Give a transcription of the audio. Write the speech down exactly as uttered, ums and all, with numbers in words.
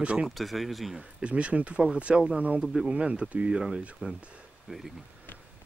Heb ik ook op tv gezien, ja. Is misschien toevallig hetzelfde aan de hand op dit moment dat u hier aanwezig bent? Weet ik niet.